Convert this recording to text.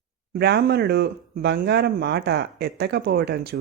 బ్రాహ్మణుడు బంగారం మాట ఎత్తకపోవటం.